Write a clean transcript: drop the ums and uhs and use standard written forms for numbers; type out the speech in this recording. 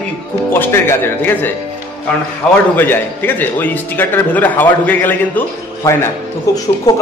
খুব কষ্টের কাজ এটা, ঠিক আছে, কারণ হাওয়া ঢুকে যায়, ঠিক আছে, ওই স্টিকারটার ভেতরে হাওয়া ঢুকে গেলে কিন্তু হয় না। তো খুব সূক্ষ্ম।